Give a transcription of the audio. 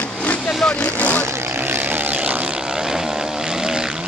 Vitelloni.